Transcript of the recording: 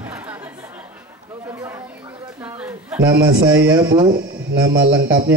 Nama saya Bu, nama lengkapnya.